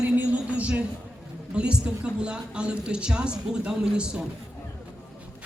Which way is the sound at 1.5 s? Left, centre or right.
Centre.